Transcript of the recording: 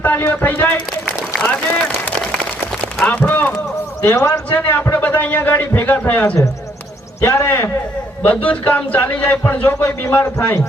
તાલીઓ થઈ જાય. આજે આપણો તહેવાર છે ને, આપણે બધા અહીંયા ગાડી ભેગા થયા છે ત્યારે બધું જ કામ ચાલી જાય, પણ જો કોઈ બીમાર થાય.